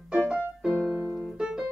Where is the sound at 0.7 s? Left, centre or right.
Right.